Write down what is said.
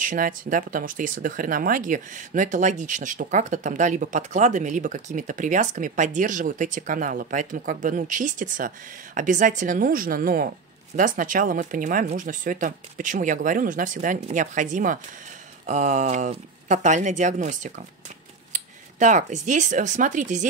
Начинать, да, потому что если до хрена магии, но это логично, что как-то там, да, либо подкладами, либо какими-то привязками поддерживают эти каналы. Поэтому как бы, ну, чиститься обязательно нужно, но, да, сначала мы понимаем, нужно все это, почему я говорю, нужна всегда необходима тотальная диагностика. Так, здесь, смотрите, здесь.